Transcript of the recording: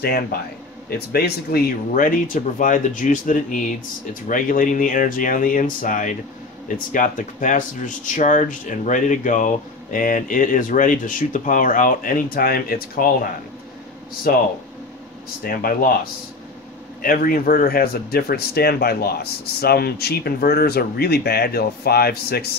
Standby. It's basically ready to provide the juice that it needs. It's regulating the energy on the inside. It's got the capacitors charged and ready to go, and it is ready to shoot the power out anytime it's called on. So, standby loss. Every inverter has a different standby loss. Some cheap inverters are really bad. They'll have 5, 6,